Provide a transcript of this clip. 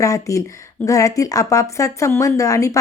राहतील. घरातील आपापसात संबंध आणि.